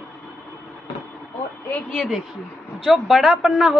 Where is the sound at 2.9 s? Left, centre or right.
Centre.